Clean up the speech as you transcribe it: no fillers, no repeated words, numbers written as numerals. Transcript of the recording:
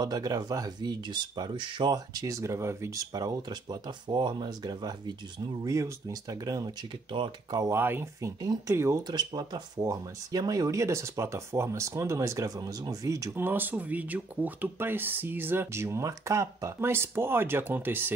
Gravar vídeos para os shorts, gravar vídeos para outras plataformas, gravar vídeos no Reels do Instagram, no TikTok, Kwai, enfim, entre outras plataformas. E a maioria dessas plataformas, quando nós gravamos um vídeo, o nosso vídeo curto precisa de uma capa. Mas pode acontecer